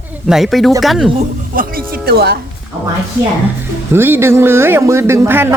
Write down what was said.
ไหนไปดูกัน ว่ามีกี่ตัว เอาไม้เขี่ยนะ เฮ้ยดึงเลยเอามือดึงแผ่น